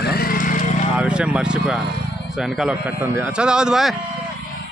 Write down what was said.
ఆ విషయం మర్చిపోయాను. సో వెనకాల ఒక కట్ట ఉంది. అచ్చా దావద్ బాయ్.